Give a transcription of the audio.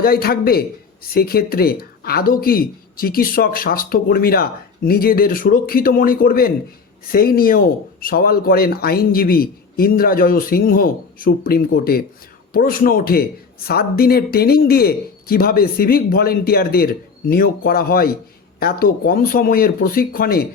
বজায় থাকবে? সেক্ষেত্রে আদৌ কি চিকিৎসক স্বাস্থ্যকর্মীরা নিজেদের সুরক্ষিত মনে করবেন? সেই নিয়েও সওয়াল করেন আইনজীবী ইন্দ্রা জয়সিংহ সুপ্রিম কোর্টে। প্রশ্ন ওঠে, 7 দিনের ট্রেনিং দিয়ে কিভাবে সিভিক ভলেন্টিয়ারদের নিয়োগ করা হয়? এত কম সময়ের প্রশিক্ষণে।